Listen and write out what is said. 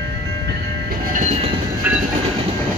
(no speech)